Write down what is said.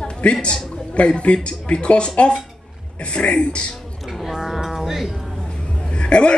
Bit by bit because of a friend. Wow. Yabona.